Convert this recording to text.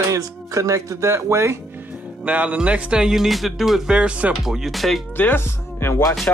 Is connected that way. Now the next thing you need to do is very simple. You take this and watch how.